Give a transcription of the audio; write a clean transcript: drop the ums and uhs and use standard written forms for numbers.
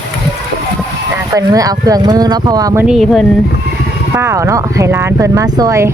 เพิ่นเมื่อเอาเครื่องมือเนาะ เพราะว่ามื้อนี้เพิ่นฟ้าวเนาะ ให้หลานเพิ่นมาซ่อย